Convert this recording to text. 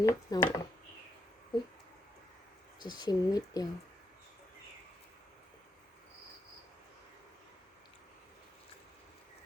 นิดหน่อย อุ๊ย จะชิมนิดเดียว